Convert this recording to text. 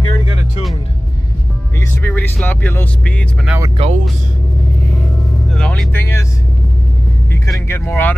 He already got it tuned. It used to be really sloppy at low speeds, but now it goes. The only thing is, he couldn't get more out